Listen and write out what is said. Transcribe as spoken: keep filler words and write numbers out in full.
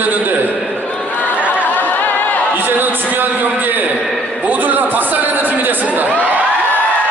였는데 이제는 중요한 경기에 모두를 다 박살내는 팀이 됐습니다.